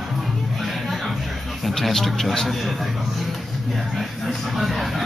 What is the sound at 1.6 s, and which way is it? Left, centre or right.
Speech, centre.